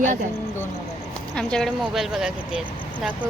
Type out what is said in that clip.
अजून दोन मोबाईल. आमच्याकडे मोबाईल बघा किती आहेत, दाखव.